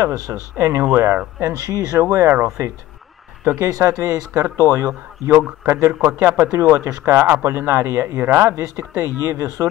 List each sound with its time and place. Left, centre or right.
0.3 s speech: right
0.9 s speech: right
1.4 s speech: right
6.4 s speech: right
8.3 s speech: right
8.5 s speech: right